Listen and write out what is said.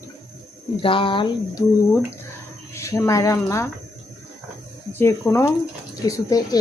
ডাল, দুধ, সেমাই রান্না, যে কোনো কিছুতে।